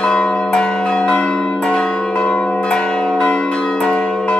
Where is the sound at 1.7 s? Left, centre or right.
Left.